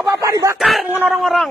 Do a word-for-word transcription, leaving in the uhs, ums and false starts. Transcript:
Bapak dibakar dengan orang-orang.